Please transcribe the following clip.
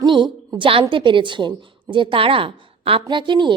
আপনি জানতে পেরেছেন যে তারা আপনাকে নিয়ে।